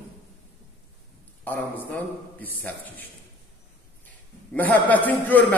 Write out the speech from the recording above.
Aramızdan bir sədd keçdi. Məhəbbətin görmədi.